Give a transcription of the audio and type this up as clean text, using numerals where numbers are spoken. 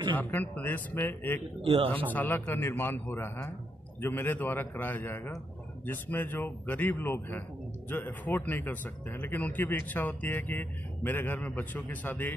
झारखंड प्रदेश में एक धर्मशाला का निर्माण हो रहा है जो मेरे द्वारा कराया जाएगा, जिसमें जो गरीब लोग हैं जो अफोर्ड नहीं कर सकते हैं, लेकिन उनकी भी इच्छा होती है कि मेरे घर में बच्चों की शादी।